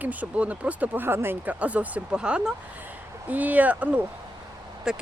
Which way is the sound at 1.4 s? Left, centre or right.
Right.